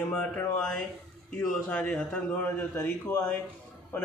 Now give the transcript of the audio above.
مان هٽڻو آهي. اهو اسان جي هٿن ڌوئڻ جو طريقو آهي.